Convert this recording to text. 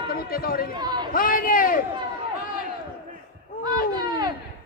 Că nu te doare nimic. Haide! Haide!